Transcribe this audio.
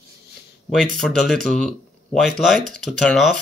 Wait for the little white light to turn off.